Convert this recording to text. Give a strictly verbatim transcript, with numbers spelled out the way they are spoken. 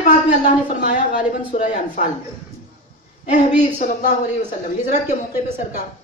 पाक में अल्लाह ने फरमाया, गालिबन सूरह अनफाल में, ए हबीब सल्लल्लाहु अलैहि वसल्लम, हिजरत के मौके पे सरकार।